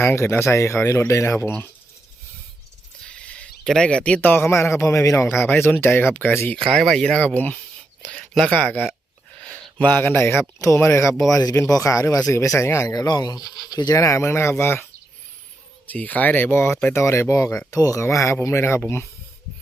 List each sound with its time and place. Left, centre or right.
0.2 s speech: left
3.0 s a sound: centre
3.7 s speech: centre
4.4 s speech: left
5.2 s speech: left
6.7 s speech: centre; by 11.1 s left
11.3 s speech: left
13.1 s speech: left
13.9 s speech: left
15.9 s speech: left